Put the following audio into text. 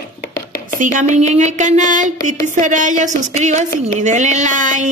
Síganme en el canal Titi Saraya, suscríbanse y denle like.